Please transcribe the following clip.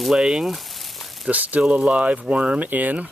Laying the still alive worm in.